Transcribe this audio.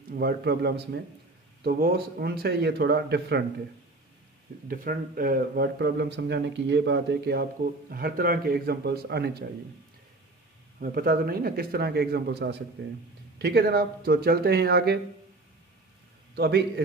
Word problems में, तो वो उनसे ये थोड़ा डिफरेंट है। Different word problem समझाने की ये बात है कि आपको हर तरह के एग्जांपल्स आने चाहिए। हमें पता तो नहीं ना किस तरह के एग्जांपल्स आ सकते हैं। ठीक है जनाब, तो चलते हैं आगे। तो अभी।